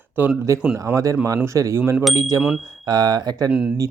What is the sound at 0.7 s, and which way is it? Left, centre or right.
Speech, right.